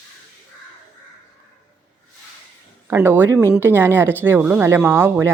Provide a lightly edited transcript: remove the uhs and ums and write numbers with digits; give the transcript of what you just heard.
കണ്ടോ, 1 മിനിറ്റ് ഞാൻ അരച്ചതേ ഉള്ളൂ, നല്ല മാവ് പോലെ.